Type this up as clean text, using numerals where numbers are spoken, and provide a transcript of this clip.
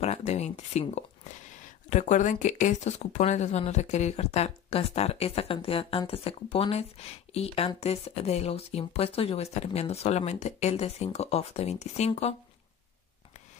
De 25. Recuerden que estos cupones los van a requerir gastar esta cantidad antes de cupones y antes de los impuestos. Yo voy a estar enviando solamente el de 5 off de 25.